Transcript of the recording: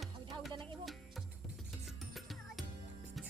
Hawid-hawid na ng imo.